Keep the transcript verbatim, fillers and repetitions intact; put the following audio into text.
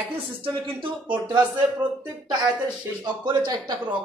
একই সিস্টেমে কিন্তু পড়তে হচ্ছে। প্রত্যেকটা আয়াতের শেষ অক্ষরে চারটা করে।